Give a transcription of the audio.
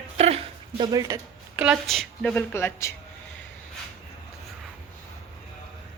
Double touch clutch, double clutch.